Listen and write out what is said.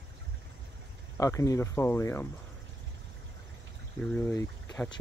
Aconitifolium. You really catch